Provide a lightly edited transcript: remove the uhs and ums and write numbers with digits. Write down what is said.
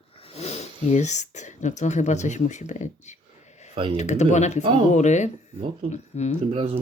Jest. No to chyba coś musi być. Czekaj, Fajnie by to była najpierw u O, góry. No to tym razem.